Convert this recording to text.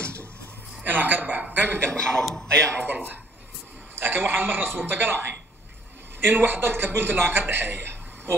Jirto inaan ka garbaxano ayaan ogol lahay, laakiin waxaan marna suurtagal ahayn in wax dadka Puntland ka dhexeeya.